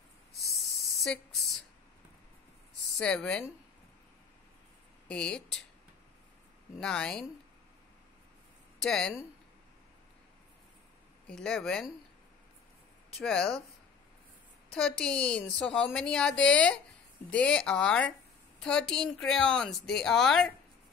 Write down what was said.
6, 7, 8, 9, 10, 11, 12, 13. So how many are there? They are 13 crayons. They are